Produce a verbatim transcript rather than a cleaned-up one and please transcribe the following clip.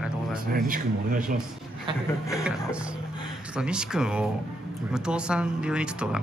りがとうございます。ね、西君もお願いします。ありがとうございます。ちょっと西君を武藤さん流にちょっと。